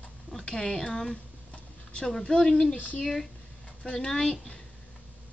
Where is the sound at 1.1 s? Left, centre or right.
Left.